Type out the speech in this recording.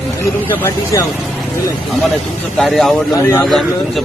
आम्ही तुमच्या पाठीशी आहोत. आम्हाला तुमचं कार्य आवडलं म्हणून आज आम्ही तुमच्या.